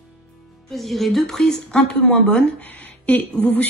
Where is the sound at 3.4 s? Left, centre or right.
Left.